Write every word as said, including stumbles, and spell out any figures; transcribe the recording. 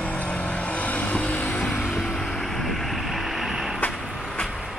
(no speech)